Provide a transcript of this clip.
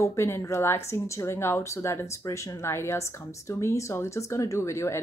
Open and relaxing, chilling out, so that inspiration and ideas comes to me. So I'm just gonna do video